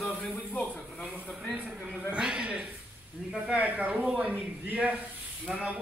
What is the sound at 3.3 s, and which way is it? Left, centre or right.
Speech, right.